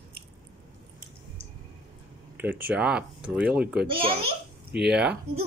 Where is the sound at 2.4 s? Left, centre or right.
Centre.